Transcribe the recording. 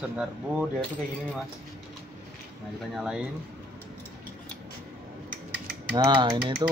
Karbu dia tuh kayak gini nih mas. Nah, kita nyalain. Nah, ini tuh.